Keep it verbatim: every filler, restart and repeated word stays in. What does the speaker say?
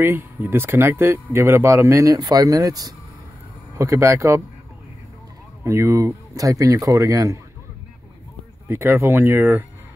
You disconnect it, give it about a minute, five minutes, hook it back up, and you type in your code again. Be careful when you're